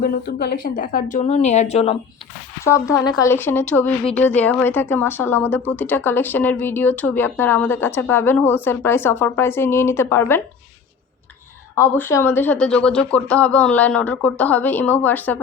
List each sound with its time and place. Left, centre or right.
0.0 s a woman's voice: left
2.6 s speech: centre
11.8 s speech: centre